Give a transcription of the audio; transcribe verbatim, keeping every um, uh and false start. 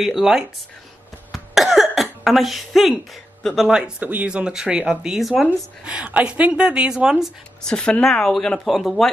Lights. And I think that the lights that we use on the tree are these ones. I think they're these ones. So for now, we're gonna put on the white